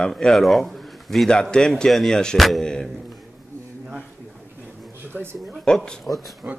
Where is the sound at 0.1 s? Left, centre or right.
Centre.